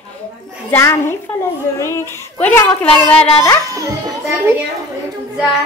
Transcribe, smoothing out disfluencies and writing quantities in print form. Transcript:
জান সেইফালে জুৰি কৈ দিয়া আকৌ কিবা কিবা এটা এটা।